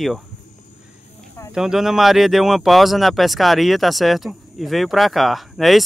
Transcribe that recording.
Ó. Então Dona Maria deu uma pausa na pescaria, tá certo? E veio pra cá. Não é isso?